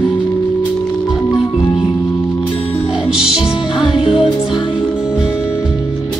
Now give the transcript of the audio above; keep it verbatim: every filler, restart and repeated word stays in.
I know you, and she's not your type.